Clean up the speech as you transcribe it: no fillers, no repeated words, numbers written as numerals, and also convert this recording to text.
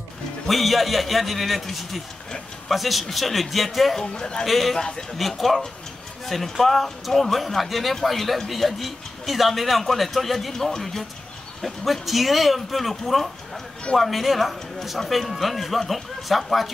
Oui, il y a de l'électricité. Parce que chez le directeur et l'école, ce n'est pas trop loin. La dernière fois, je l'ai vu, il a dit, ils amenaient encore les torches. Il a dit non, le directeur, vous pouvez tirer un peu le courant pour amener là. Et ça fait une grande joie. Donc, c'est à partir.